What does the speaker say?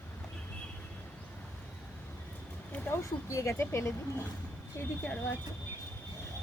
এটাও শুকিয়ে গেছে, ফেলে দিই। সেদিকে আরও আছে।